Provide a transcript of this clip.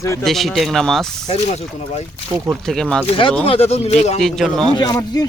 দেশি ট্যাংরা মাছ পুকুর থেকে মাছগুলো বিক্রির জন্য।